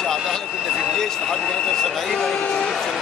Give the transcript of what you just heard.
إحنا كنا في الجيش في حرب 73، أنا كنت في الجيش.